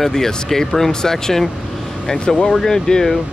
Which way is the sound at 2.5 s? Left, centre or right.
Centre.